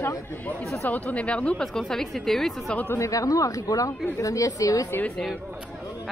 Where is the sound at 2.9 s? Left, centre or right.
Left.